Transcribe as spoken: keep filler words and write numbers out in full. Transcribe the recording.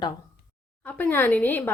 കേട്ടോ. അപ്പം ഞാനിനി.